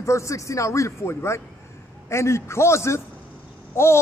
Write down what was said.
Verse 16, I'll read it for you, right? And he causeth all